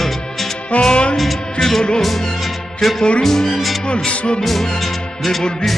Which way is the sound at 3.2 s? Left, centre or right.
Centre.